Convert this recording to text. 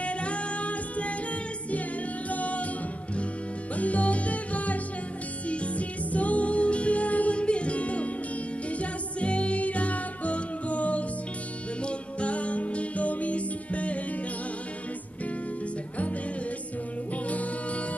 Verás en el cielo cuando te vayas y si sopla buen viento, ella se irá con vos remontando mis penas cerca del sol.